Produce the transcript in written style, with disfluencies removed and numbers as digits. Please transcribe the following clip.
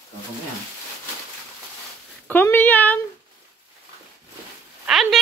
Kom igjen. Kom igjen! Andy!